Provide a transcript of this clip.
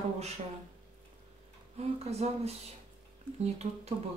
Хорошая. А оказалось, не тут-то было.